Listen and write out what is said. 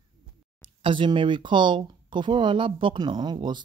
As you may recall, Kofoworola Bucknor was